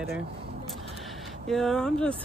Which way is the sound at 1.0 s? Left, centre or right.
Centre.